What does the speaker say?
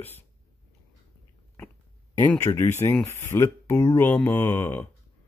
Introducing Flip-O-Rama.